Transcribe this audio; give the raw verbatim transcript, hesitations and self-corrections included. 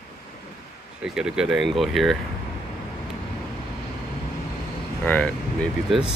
Should get a good angle here. All right, maybe this.